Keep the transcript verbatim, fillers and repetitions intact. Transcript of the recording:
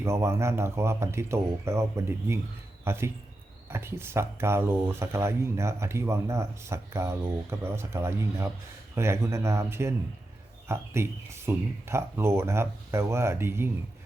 มาวางหน้านามคำว่าปันทิโต แปลว่าบัณฑิตยิ่งอธิ อธิสกาโลสักการะยิ่งนะครับอธิวังหน้าสักกาโลก็แปลว่าสักการะยิ่งนะครับขยายคุณนามเช่น อติสุนทะโลนะครับ แปลว่าดียิ่ง